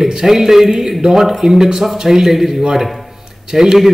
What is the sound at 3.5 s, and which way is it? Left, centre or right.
Speech, right.